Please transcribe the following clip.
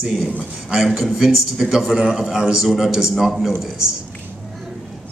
Same. I am convinced the governor of Arizona does not know this.